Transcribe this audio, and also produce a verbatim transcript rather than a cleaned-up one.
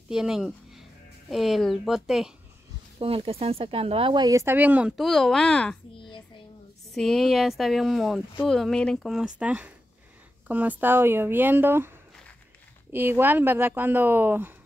Tienen el bote con el que están sacando agua y está bien montudo, va. Sí, ya está bien montudo. Sí, ya está bien montudo. Miren cómo está, cómo ha estado lloviendo. Igual, ¿verdad? Cuando